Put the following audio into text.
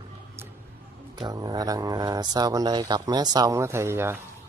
Còn đằng sau bên đây cặp mé sông thì.